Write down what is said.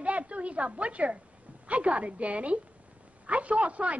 Dad, too. He's a butcher. I got it, Danny. I saw a sign.